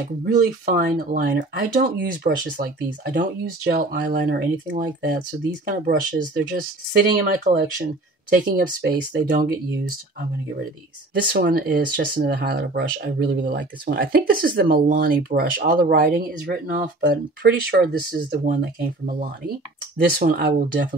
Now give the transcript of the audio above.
Like really fine liner. I don't use brushes like these. I don't use gel eyeliner or anything like that. So these kind of brushes, they're just sitting in my collection, taking up space. They don't get used. I'm going to get rid of these. This one is just another highlighter brush. I really, really like this one. I think this is the Milani brush. All the writing is written off, but I'm pretty sure this is the one that came from Milani. This one I will definitely